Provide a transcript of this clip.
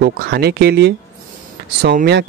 को खाने के लिए। सौम्या।